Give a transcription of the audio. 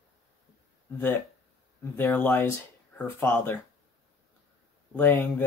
There lies her father, laying